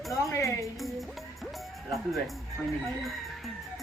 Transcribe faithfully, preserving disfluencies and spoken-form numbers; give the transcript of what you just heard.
Long রে। রাতুল ভাই। হয়নি।